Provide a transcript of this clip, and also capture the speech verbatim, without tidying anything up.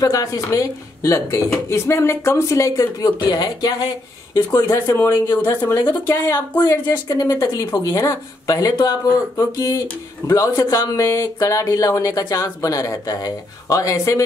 प्रकार से इसमें लग गई है। इसमें हमने कम सिलाई का उपयोग किया है। क्या है, इसको इधर से मोड़ेंगे उधर से मोड़ेंगे तो क्या है आपको एडजस्ट करने में तकलीफ होगी, है ना। पहले तो आप, क्योंकि ब्लाउज के काम में कड़ा ढीला होने का चांस बना रहता है और ऐसे में।